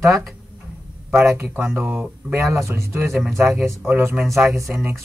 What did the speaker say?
Tag para que cuando vea las solicitudes de mensajes o los mensajes en